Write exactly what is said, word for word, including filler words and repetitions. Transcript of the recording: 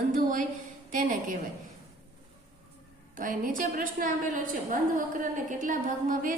બંધ હોય તેને કહેવાય. તો અહીં નીચે પ્રશ્ન આપેલો છે, બંધ વક્રને કેટલા ભાગમાં?